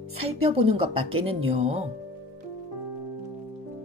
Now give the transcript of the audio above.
살펴보는 것밖에는요.